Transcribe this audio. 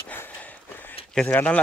Que se ganan la